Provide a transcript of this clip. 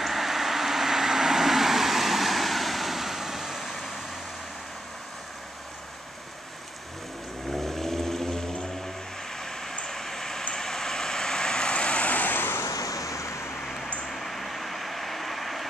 (no speech)